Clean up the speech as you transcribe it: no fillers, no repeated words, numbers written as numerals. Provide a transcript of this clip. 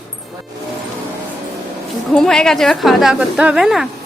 ঘুম হয়ে গেছে, এবার খাওয়া দাওয়া করতে হবে না?